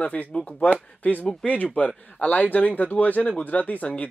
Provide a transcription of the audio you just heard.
Facebook ઉપર, Facebook page ઉપર આ લાઈવ જમિંગ થતું હોય છે ને ગુજરાતી સંગીત.